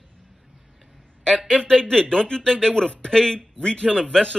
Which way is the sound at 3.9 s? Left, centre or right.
Centre.